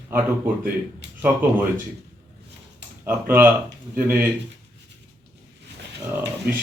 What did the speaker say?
আটক করতে সক্ষম হয়েছি। আপনারা জেনে।